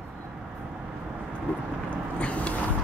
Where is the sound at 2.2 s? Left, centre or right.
Left.